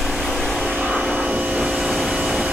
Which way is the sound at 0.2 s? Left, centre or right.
Centre.